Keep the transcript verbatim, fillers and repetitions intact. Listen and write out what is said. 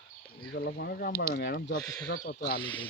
এই জলা কাম পাবে না, এখন যত শেষা তত আলু।